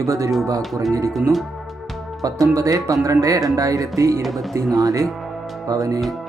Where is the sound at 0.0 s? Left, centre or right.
Right.